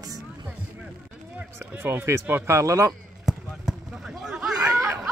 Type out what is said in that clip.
Sen får en frispark Pärlorna.